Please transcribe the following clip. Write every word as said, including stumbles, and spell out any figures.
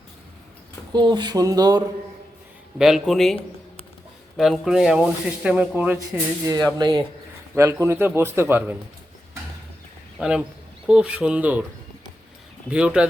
খুব সুন্দর balcony. Balcony এমন সিস্টেমে করেছে যে আপনি ব্যালকনিতে বসতে পারবেন, মানে খুব সুন্দর ভিউটা।